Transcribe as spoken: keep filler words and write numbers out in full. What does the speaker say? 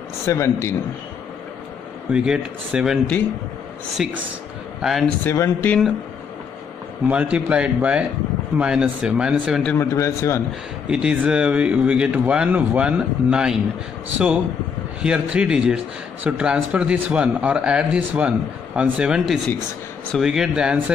seventeen, we get seventy-six, and seventeen multiplied by minus seven, minus seventeen multiplied by seven, it is uh, we, we get one one nine. So here three digits, so transfer this one or add this one on seventy-six, so we get the answer.